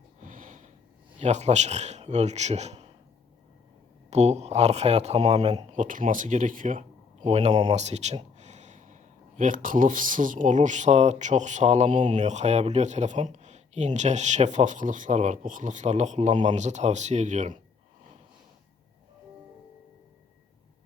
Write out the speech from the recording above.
Yaklaşık ölçü bu. Arkaya tamamen oturması gerekiyor, oynamaması için. Ve kılıfsız olursa çok sağlam olmuyor. Kayabiliyor telefon. İnce şeffaf kılıflar var. Bu kılıflarla kullanmanızı tavsiye ediyorum.